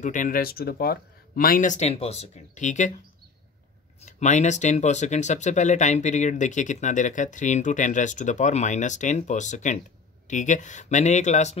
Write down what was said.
Into 10 raise to the power -10 per second, ठीक है, -10 पर सेकेंड। सबसे पहले टाइम पीरियड देखिए कितना दे रखा है, 3 into 10 raise to the power -10 per second, ठीक है। मैंने एक लास्ट।